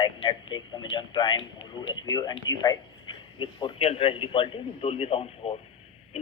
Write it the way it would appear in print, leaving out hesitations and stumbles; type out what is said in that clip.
Like Netflix, Amazon Prime, Hulu, HBO and ZEE5 with 4K Ultra HD quality with Dolby Sound support. In